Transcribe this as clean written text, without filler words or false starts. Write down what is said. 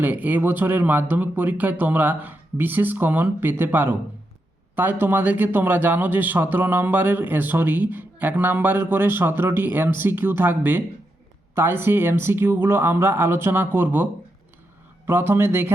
এই বছরের মাধ্যমিক পরীক্ষায় তোমরা বিশেষ কমন পেতে পারো। তাই তোমাদেরকে তোমরা জানো যে 17 নম্বরের, সরি, 1 নম্বরের করে 17টি এমসিকিউ থাকবে। তাই সেই এমসিকিউগুলো আমরা আলোচনা করব। প্রথমে দেখে।